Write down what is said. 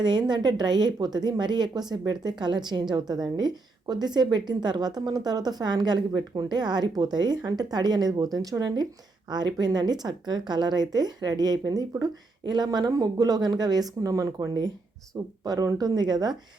అదేంటంటే డ్రై అయిపోతుంది. మరీ ఎక్కువసేపు పెడితే కలర్ చేంజ్ అవుతుందండి. కొద్దిసేపు పెట్టిన తర్వాత మనం తర్వాత ఫ్యాన్ గాలికి పెట్టుకుంటే ఆరిపోతాయి, అంటే తడి అనేది పోతుంది. చూడండి ఆరిపోయిందండి, చక్కగా కలర్ అయితే రెడీ అయిపోయింది. ఇప్పుడు ఇలా మనం ముగ్గులో కనుక వేసుకున్నాం అనుకోండి, సూపర్ ఉంటుంది కదా.